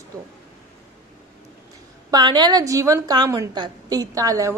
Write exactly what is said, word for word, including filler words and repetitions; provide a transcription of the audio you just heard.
पाण्याला जीवन का म्हणतात ते इथं आल्यावर.